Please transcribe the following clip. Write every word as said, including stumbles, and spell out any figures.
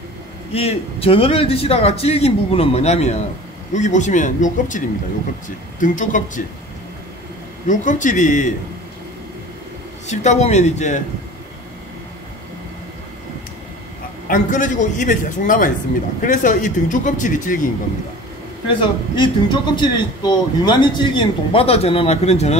이 전어를 드시다가 질긴 부분은 뭐냐면 여기 보시면 요 껍질입니다. 요 껍질, 등쪽 껍질. 요 껍질이 씹다 보면 이제 안 끊어지고 입에 계속 남아 있습니다. 그래서 이 등쪽 껍질이 질긴 겁니다. 그래서 이 등쪽 껍질이 또 유난히 질긴 동바다 전어나 그런 전어.